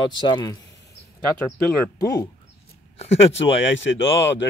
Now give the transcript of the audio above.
Some caterpillar poo. That's why I said, oh,